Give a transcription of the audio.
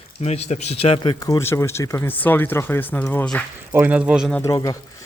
Myć te przyczepy, kurczę, bo jeszcze i pewnie soli trochę jest na dworze. Oj, na dworze, na drogach.